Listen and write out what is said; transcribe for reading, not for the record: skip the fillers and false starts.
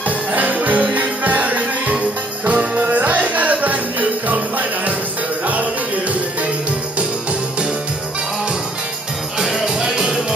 And will you marry me? 'Cause I got a brand new combine harvester down in Newry.